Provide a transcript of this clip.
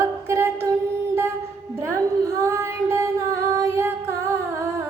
Vakratunda ब्रह्मांडनायका.